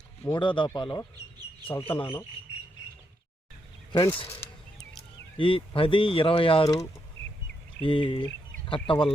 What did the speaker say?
మూడో దఫాలో చల్లుతున్నాను. ఫ్రెండ్స్, ఈ 10-26 ఈ కట్ట వల్ల.